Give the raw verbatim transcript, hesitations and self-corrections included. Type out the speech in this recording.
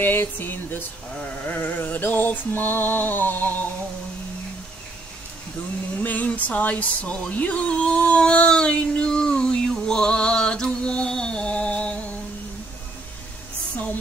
In this heart of mine. The moment I saw you, I knew you were the one. Some.